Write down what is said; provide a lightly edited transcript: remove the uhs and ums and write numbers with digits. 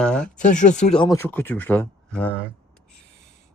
Sen şurası sıvı ama çok kötüymüş lan. Ha.